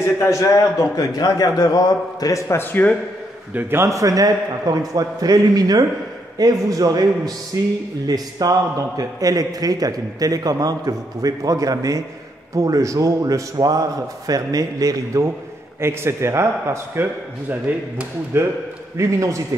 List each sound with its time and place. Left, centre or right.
0.0 s a man's voice: left
3.5 s a man's voice: right
3.9 s a man's voice: right
15.8 s a man's voice: right
18.9 s a man's voice: right